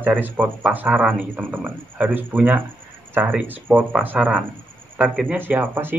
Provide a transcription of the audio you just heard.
Cari spot pasaran nih teman-teman. Harus punya cari spot pasaran. Targetnya siapa sih?